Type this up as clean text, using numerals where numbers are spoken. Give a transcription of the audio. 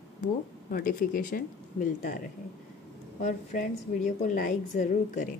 वो नोटिफिकेशन मिलता रहे। और फ्रेंड्स, वीडियो को लाइक ज़रूर करें।